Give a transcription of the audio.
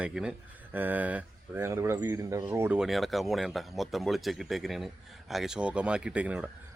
ഞങ്ങളുടെ ഇവിടെ വീടിന്റെ റോഡ് പണി നടക്കാൻ പോണേണ്ട, മൊത്തം പൊളിച്ചൊക്കെ ഇട്ടേക്കണേണ്, ആകെ ശോകമാക്കിയിട്ടേക്കണേ ഇവിടെ.